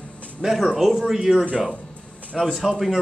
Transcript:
Met her over a year ago, and I was helping her.